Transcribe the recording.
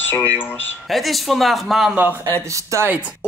Sorry jongens. Het is vandaag maandag en het is tijd.